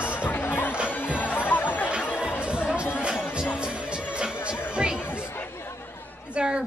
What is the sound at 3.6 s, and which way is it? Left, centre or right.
Music, centre.